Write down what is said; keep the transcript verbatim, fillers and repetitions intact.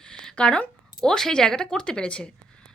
কারণ ও সেই জায়গাটা করতে পেরেছে।